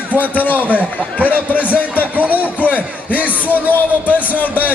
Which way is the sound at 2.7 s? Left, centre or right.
Left.